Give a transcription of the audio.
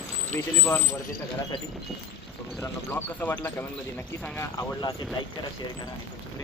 Specially for वर्धेच्या घरासाठी. So मित्रांनो, ब्लॉग कसा वाटला कमेंटमध्ये नक्की सांगा. आवडला असेल लाईक करा, शेअर करा आणि तुमचं.